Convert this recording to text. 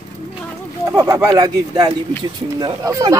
Apa pa pale ak Dali, pitit fi m nan.